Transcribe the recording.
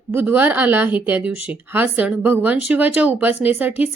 बुधवार आला आहे त्या दिवशी. हा सण भगवान शिवाच्या उपासनेसाठी.